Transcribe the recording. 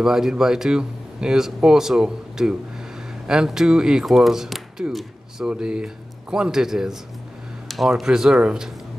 Divided by 2 is also 2, and 2 equals 2, so the quantities are preserved.